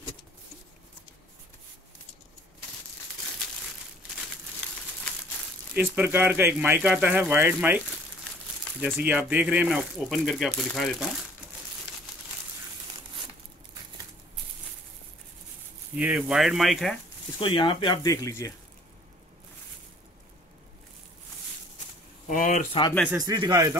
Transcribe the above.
इस प्रकार का एक माइक आता है, वायर्ड माइक, जैसे कि आप देख रहे हैं। मैं ओपन करके आपको दिखा देता हूँ। ये वायर्ड माइक है, इसको यहाँ पे आप देख लीजिए। और साथ में एसेसरी दिखा देता हूँ।